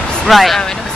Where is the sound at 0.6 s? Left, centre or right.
Centre.